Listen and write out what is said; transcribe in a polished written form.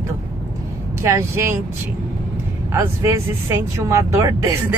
Que a gente às vezes sente uma dor.